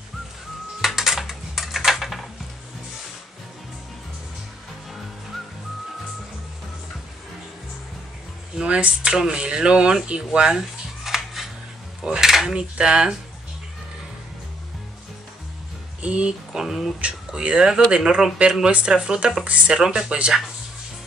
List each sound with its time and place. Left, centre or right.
0.7 s a sound: centre
8.5 s speech: right
11.1 s a sound: centre
12.0 s dishes: centre
12.5 s speech: centre
16.0 s speech: right
16.5 s speech: centre
17.3 s speech: centre
19.7 s speech: centre